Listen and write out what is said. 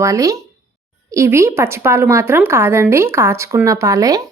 ఇవి పచ్చిపాలు మాత్రం కాదండి, కాచుకున్న పాలే.